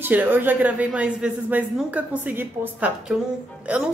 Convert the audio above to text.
Mentira, eu já gravei mais vezes, mas nunca consegui postar, porque eu não